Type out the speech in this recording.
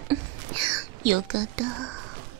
よかった。